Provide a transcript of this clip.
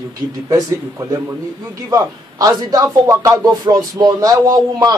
You give the person, you collect money, you give am. As the danfo waka go front small, na one woman.